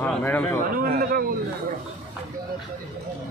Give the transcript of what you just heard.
Madam.